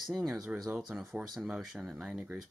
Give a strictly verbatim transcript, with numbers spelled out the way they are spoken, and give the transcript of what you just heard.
Seeing as a result in a force in motion at nine degrees.